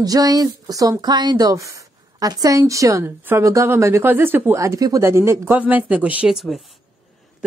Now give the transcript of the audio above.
Enjoying some kind of attention from the government, because these people are the people that the government negotiates with.